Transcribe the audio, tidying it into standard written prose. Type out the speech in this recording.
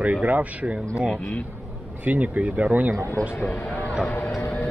Проигравшие, но Финика и Доронина просто так.